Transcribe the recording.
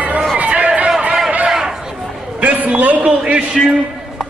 This local issue